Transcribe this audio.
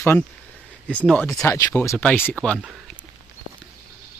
One. It's not a detachable, it's a basic one.